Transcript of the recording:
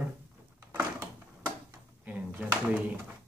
And gently